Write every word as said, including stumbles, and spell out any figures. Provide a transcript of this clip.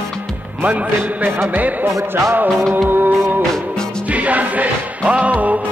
मंजिल पे हमें पहुंचाओ। आओ।